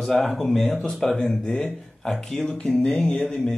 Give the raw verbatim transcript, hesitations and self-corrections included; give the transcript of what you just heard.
Usar argumentos para vender aquilo que nem ele mesmo.